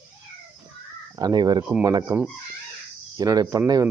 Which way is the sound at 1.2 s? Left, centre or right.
Right.